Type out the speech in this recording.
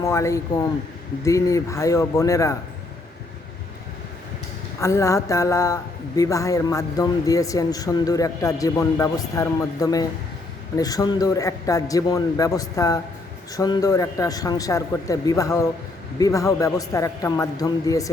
আলাইকুম দিনী ভাই ও বোনেরা, আল্লাহ তাআলা বিবাহের মাধ্যম দিয়েছেন সুন্দর একটা জীবন ব্যবস্থার মাধ্যমে, মানে সুন্দর একটা জীবন ব্যবস্থা, সুন্দর একটা সংসার করতে বিবাহ ব্যবস্থার একটা মাধ্যম দিয়েছে।